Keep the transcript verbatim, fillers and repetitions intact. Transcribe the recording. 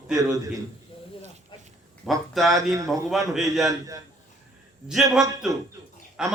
ভক্তের অধীন, ভক্তাধীন ভগবান হয়ে যান। যে ভক্ত।